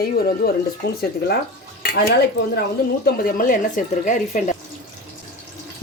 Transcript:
நெய் ஒரு 2 ஸ்பூன் சேர்த்துக்கலாம். அதனால் இப்போ வந்து நான் வந்து 150 ml எண்ணெய் சேர்த்துருக்கேன், ரிஃபைண்ட்.